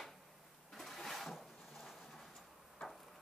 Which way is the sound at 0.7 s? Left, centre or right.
Centre.